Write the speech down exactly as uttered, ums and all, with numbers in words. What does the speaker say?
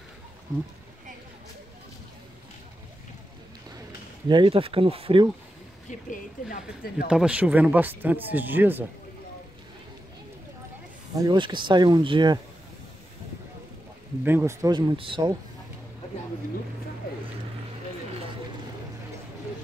Hum. E aí tá ficando frio. E tava chovendo bastante esses dias, ó. Aí hoje que saiu um dia bem gostoso, muito sol.